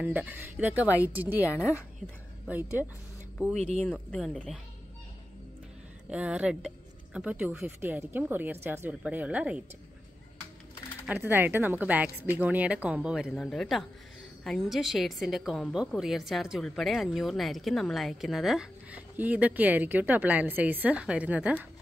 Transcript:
ഇതൊക്കെ വൈറ്റിൻ്റെയാണ്. ഇത് വൈറ്റ് പൂ വിരിയുന്നു, ഇത് കണ്ടില്ലേ, റെഡ്. അപ്പോൾ 250 ആയിരിക്കും കൊറിയർ ചാർജ് ഉൾപ്പെടെയുള്ള റേറ്റ്. അടുത്തതായിട്ട് നമുക്ക് വാക്സ് ബിഗോണിയയുടെ കോംബോ വരുന്നുണ്ട് കേട്ടോ. 5 ഷെയ്ഡ്സിൻ്റെ combo courier charge ഉൾപ്പെടെ 500-നായിരിക്കും നമ്മൾ അയക്കുന്നത്. ഇതൊക്കെ ആയിരിക്കും കേട്ടോ പ്ലാൻ സൈസ് വരുന്നത്.